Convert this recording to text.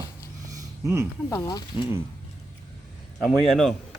Ang bango. Amoy ano?